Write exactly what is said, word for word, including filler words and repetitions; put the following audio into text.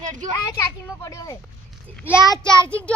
આ ચાર્જિંગમાં પડ્યો હે. લે, આ ચાર્જિંગ.